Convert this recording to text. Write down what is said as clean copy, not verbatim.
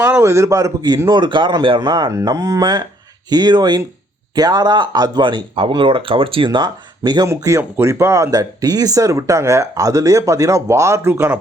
ஒரு எதிர்பார்ப்புக்கு இன்னொரு காரணம் யாருன்னா நம்ம ஹீரோயின் கியாரா அத்வானி அவங்களோட கவர்ச்சியும் தான் மிக முக்கியம். குறிப்பாக அந்த டீசர் விட்டாங்க, அதுலேயே பார்த்தீங்கன்னா வார் 2க்கான